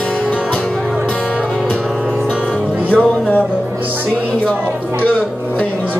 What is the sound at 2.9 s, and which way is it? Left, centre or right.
Music, left.